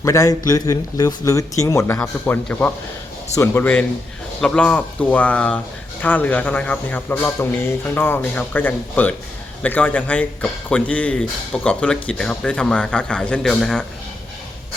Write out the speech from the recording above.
ไม่ได้รื้อทิ้งหมดนะครับ ทุกคนเฉพาะ ส่วนบริเวณรอบๆตัว ท่าเรือเท่านั้นครับนี่ครับรอบๆตรงนี้ข้างนอกนี่ครับก็ยังเปิด และก็ยังให้กับคนที่ประกอบธุรกิจนะครับ ได้ทำมาค้าขายเช่นเดิมนะฮะ